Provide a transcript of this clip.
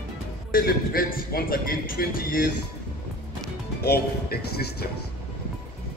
Celebrate once again 20 years of existence.